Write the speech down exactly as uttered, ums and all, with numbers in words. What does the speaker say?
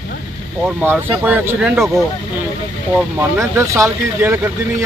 और मार से कोई एक्सीडेंट हो गो और मारने दस साल की जेल कर दी नहीं।